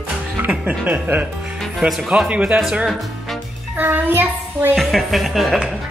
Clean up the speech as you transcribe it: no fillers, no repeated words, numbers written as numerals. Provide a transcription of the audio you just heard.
You want some coffee with that, sir? Yes, please.